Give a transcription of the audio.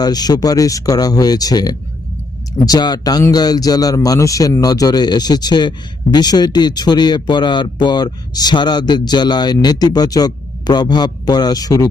সুপারিশ করা হয়েছে, যা টাঙ্গাইল জেলার মানুষের নজরে এসেছে। বিষয়টি ছড়িয়ে পড়ার পর সারা জেলায় নেতিবাচক প্রভাব পড়া শুরু।